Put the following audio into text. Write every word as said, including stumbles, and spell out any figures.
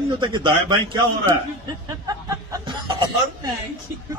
नहीं होता कि दाएं बाएं क्या हो रहा है। और।